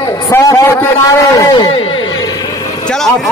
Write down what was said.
सड़क के किनारे।